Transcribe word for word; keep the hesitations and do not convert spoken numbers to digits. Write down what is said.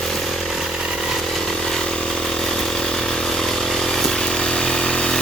(no speech)